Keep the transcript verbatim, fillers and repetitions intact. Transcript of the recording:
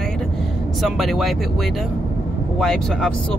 Somebody wipe it with wipes or have soap.